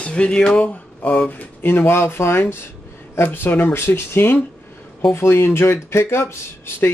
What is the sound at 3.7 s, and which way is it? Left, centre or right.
Speech, left.